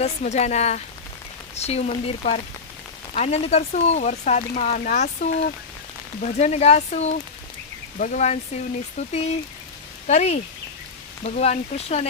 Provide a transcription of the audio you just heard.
સરસ મજાના શિવ મંદિર પર આનંદ કરશું, વરસાદમાં નાશું, ભજન ગાશું, ભગવાન શિવની સ્તુતિ કરી ભગવાન કૃષ્ણને.